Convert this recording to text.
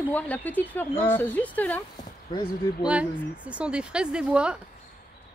Bois, la petite fleur blanche juste là. Fraises des bois, les amis. Ce sont des fraises des bois.